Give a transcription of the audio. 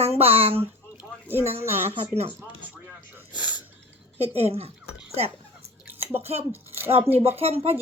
นังบาง นี่หนังหนาค่ะพี่น้อง เฮ็ดเองค่ะแซ่บ บ่เค็มรอบนี้บ่เค็มพอดี